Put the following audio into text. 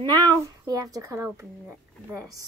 Now we have to cut open this.